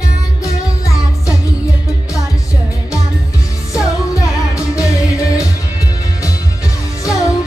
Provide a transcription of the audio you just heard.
Girl, relax, honey, everybody's sure, and I'm so glad we made it. So.